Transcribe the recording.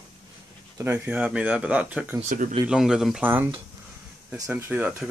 Don't know if you heard me there, but that took considerably longer than planned. Essentially that took